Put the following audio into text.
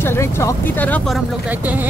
चल रहे हैं चौक की तरफ और हम लोग बैठे हैं।